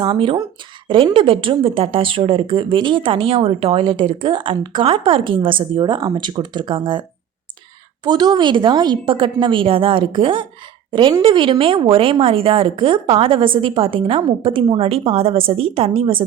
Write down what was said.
சாமி room, 2 bedroom with அட்டாச்சோடு இருக்குது. வெளியே தனியாக ஒரு டாய்லெட் இருக்குது. And car parking வசதியோடு அமைச்சு கொடுத்துருக்காங்க. புது வீடு தான், இப்போ கட்டின வீடாக தான் இருக்குது. ரெண்டு வீடுமே ஒரே மாதிரி தான் இருக்குது. பாதை வசதி பார்த்தீங்கன்னா 33 அடி பாதை வசதி, தண்ணி வசதி.